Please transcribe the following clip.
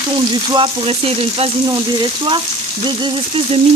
Du toit pour essayer de ne pas inonder les toits, des espèces de mini.